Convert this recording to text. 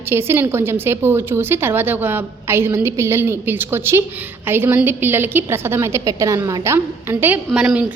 చేసి నేను కొంచెం సేపు చూసి తర్వాత ఒక 5 మంది పిల్లల్ని పిలుచుకొచ్చి 5 మంది పిల్లలకి ప్రసాదం అయితే పెట్టాను అనమాట. అంటే మనం ఇంట్లో.